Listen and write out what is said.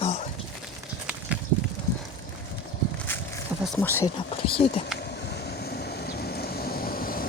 Зараз машина проїде.